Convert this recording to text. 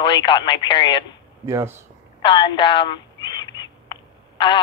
Gotten my period. Yes. And